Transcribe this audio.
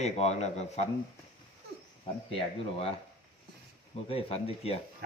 ขออกแล้วก็ฝัน ฝันแปลกอยู่หรอวะ บ่เคยฝันจักเที่ย